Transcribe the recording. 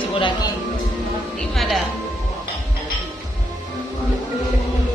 Por aquí. Ima da.